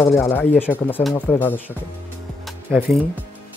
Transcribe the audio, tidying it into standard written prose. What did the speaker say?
على اي شكل، مثلا نفترض هذا الشكل، شايفين؟